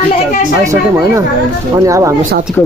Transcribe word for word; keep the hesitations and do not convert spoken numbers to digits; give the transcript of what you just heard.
आइसक्यौँ होइन। अनि अब हाम्रो साथीको।